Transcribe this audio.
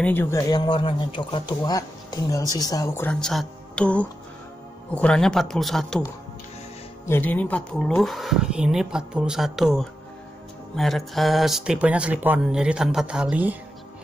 Ini juga yang warnanya coklat tua, tinggal sisa ukuran 1, ukurannya 41. Jadi ini 40, ini 41. Merek tipenya slip-on, jadi tanpa tali.